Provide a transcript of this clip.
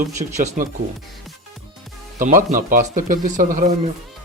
Зубчик часнику, томатна паста 50 г.